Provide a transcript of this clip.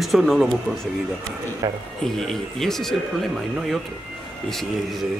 Esto no lo hemos conseguido aquí. Claro. Y ese es el problema, y no hay otro. Y si